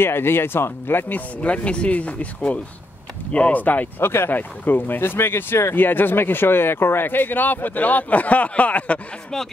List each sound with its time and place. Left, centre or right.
0.0 s speech: left
1.4 s speech: left
4.0 s speech: left
4.3 s speech: left
5.8 s speech: left